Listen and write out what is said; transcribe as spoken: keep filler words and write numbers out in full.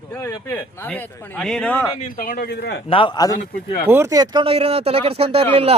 ನೀನು ನೀನ್ ತಗೊಂಡೋಗಿದ್ರೆ ನಾವ್ ಅದನ್ನ ಪೂರ್ತಿ ಎತ್ಕೊಂಡು ಹೋಗಿರೋ, ನಾವು ತಲೆ ಕೆಡ್ಸ್ಕೊಂತ ಇರ್ಲಿಲ್ಲ.